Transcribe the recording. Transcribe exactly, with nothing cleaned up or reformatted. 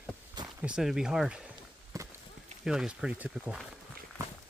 They said it'd be hard. I feel like it's pretty typical.